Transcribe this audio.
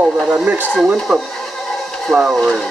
That I mixed the Limpa flour in.